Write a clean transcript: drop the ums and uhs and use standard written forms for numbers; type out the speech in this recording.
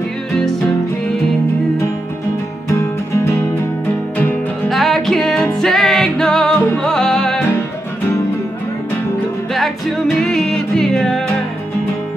You disappear. I can't take no more. Come back to me, dear.